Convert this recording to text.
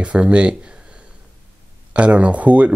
For me. I don't know who it